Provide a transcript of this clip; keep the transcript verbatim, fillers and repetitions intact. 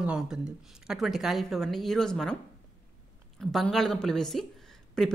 ఉంటుంది. అటువంటి కాలీఫ్లవర్ని ఈరోజు మనం బంగాళదుంపలు వేసి ప్రిపేర్.